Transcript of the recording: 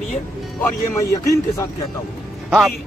लिए। और ये मैं यकीन के साथ कहता हूँ। हाँ।